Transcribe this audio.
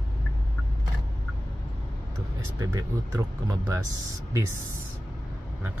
Tuh SPBU truk sama bus bis. Nah,